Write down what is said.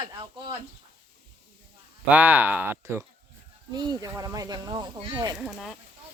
เอาก่อน ป้าดโถ นี่จังหวะหน่อไม้เลี้ยงน้องของแท้นะหัวหน้า